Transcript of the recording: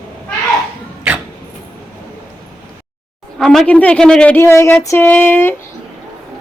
আমার কিন্তু এখানে রেডি হয়ে গেছে।